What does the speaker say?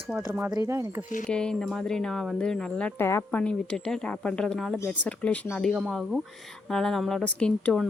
Water மாதிரி தான் எனக்கு ஃபீல். இந்த மாதிரி நான் வந்து நல்லா டேப் பண்ணி விட்டுட்டேன். டேப் பண்ணுறதுனால ப்ளட் சர்க்குலேஷன் அதிகமாகும். அதனால் நம்மளோட ஸ்கின் டோன்.